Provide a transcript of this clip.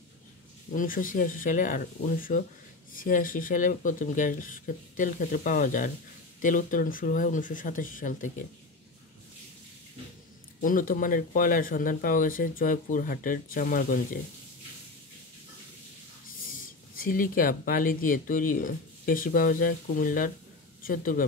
1986 সালে। আর 1986 সালে প্রথম গ্যাস তেল ক্ষেত্র পাওয়া যায়। আর তেল উত্তোলন শুরু হয় 1987 সাল থেকে। উন্নত মানের কয়লার সন্ধান পাওয়া গেছে জয়পুরহাটের জামালগঞ্জে। সিলিকা বালি দিয়ে তৈরি বেশি পাওয়া যায় কুমিল্লার 14 গ্রামে।